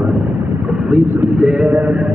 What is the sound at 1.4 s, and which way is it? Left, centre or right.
Speech, centre.